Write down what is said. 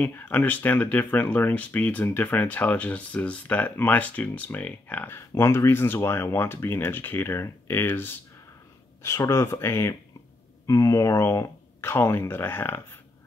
Understand the different learning speeds and different intelligences that my students may have. One of the reasons why I want to be an educator is sort of a moral calling that I have.